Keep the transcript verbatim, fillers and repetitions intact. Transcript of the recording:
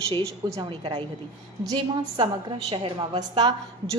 વિશેષ ઉજવણી કરાઈ હતી, જેમાં સમગ્ર શહેરમાં વસતા.